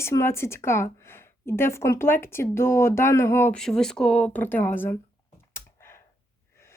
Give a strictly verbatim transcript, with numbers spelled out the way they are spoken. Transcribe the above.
сімнадцять К. Йде в комплекті до даного общевойскового протигаза.